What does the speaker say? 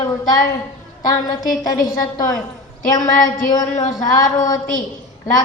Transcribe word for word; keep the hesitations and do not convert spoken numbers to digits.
હું તાણ નથી તરી શકતો. તે મારા જીવનનો સહારો હતી.